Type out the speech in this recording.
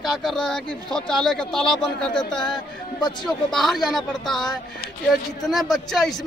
क्या कर रहे हैं कि शौचालय का ताला बंद कर देते हैं, बच्चियों को बाहर जाना पड़ता है। ये जितने बच्चे इसमें।